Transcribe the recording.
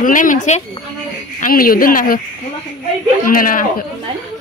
मोनसे आंनो इयाव दोनना हो। नाङाखै।